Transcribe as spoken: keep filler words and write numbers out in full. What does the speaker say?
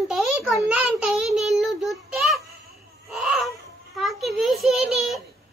ఉంటాయి, కొన్ని ఉంటాయి. నీళ్ళు చూస్తే కాకి తీసింది.